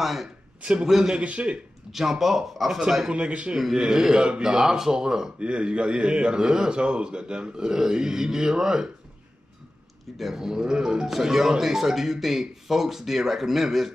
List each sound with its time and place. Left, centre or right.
0.0 s speech: centre
0.6 s a man's voice: right
0.8 s a man's voice: centre
1.1 s a man's voice: right
1.9 s a man's voice: centre
3.1 s a man's voice: right
3.5 s a man's voice: centre
10.1 s a man's voice: centre